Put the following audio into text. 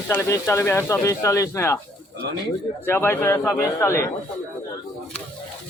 45, 45, 145 ને છે ભાઈ, તો 145.